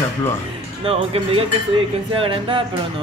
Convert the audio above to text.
No, aunque me diga que estoy agrandada, pero no.